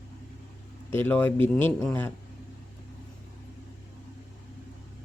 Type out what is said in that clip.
แต่รอยบินนิดนึงนะครับ